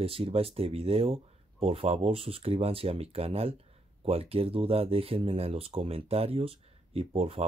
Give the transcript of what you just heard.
Les sirva este video. Por favor, suscríbanse a mi canal. Cualquier duda déjenmela en los comentarios y por favor.